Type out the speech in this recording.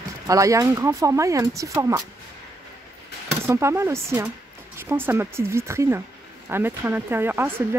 Alors, il y a un grand format, il y a un petit format. Ils sont pas mal aussi, hein. Je pense à ma petite vitrine à mettre à l'intérieur. Ah, celui-là,